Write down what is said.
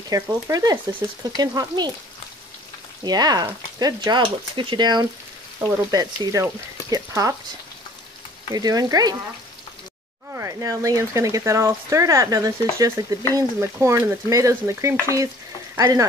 Careful for this. This is cooking hot meat. Yeah, good job. Let's scoot you down a little bit so you don't get popped. You're doing great. All right, now Liam's going to get that all stirred up. Now this is just like the beans and the corn and the tomatoes and the cream cheese. I did not